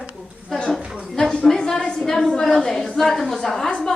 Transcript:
Так що, значить, ми зараз йдемо паралельно, платимо за газ.